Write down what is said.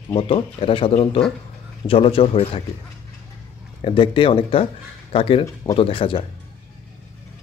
মতো। এরা সাধারণত জলচর হয়ে থাকে। দেখতে অনেকটা কাকের মতো দেখা যায়।